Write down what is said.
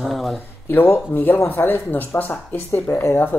Ah, vale. Y luego Miguel González nos pasa este pedazo.